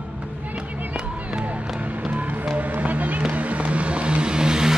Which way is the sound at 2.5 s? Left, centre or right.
Right.